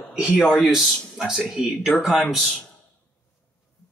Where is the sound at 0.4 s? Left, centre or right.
Centre.